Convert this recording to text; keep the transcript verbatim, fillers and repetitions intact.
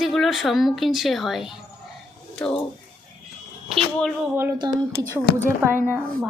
এগুলোর সম্মুখীন সে হয়। তো কী বলবো বলো তো, আমি কিছু বুঝে পাই না।